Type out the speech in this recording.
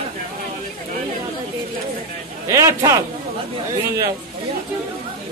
ए अच्छा।